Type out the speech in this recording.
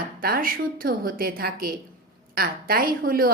আত্মা শুদ্ধ হতে থাকে। আত্মাই হলো।